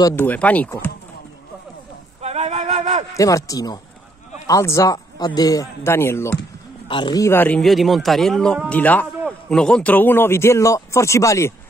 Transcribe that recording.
2-2, Panico. De Martino alza a De Daniello. Arriva al rinvio di Montariello, di là, 1 contro 1, Vitiello, Forcipali.